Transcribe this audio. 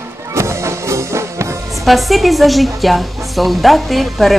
Спасибі за життя, солдати.